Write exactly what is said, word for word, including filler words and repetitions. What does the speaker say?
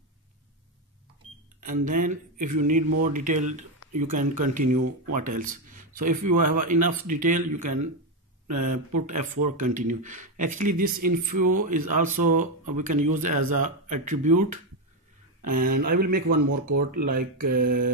And then if you need more detail, you can continue what else. So if you have enough detail, you can uh, put F four continue. Actually this info is also we can use as a attribute, and I will make one more code like uh,